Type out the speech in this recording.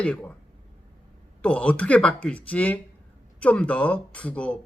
또 어떻게 바뀔지 좀 더 두고.